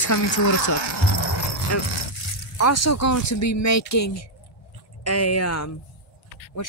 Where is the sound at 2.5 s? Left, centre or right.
Left.